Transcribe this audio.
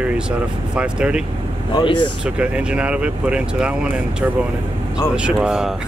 Series out of 530. Oh yeah. Took an engine out of it, put it into that one, and turbo in it. So that should be fun.